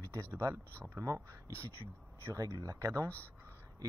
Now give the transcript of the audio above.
Vitesse de balle, tout simplement. Ici, tu règles la cadence. Et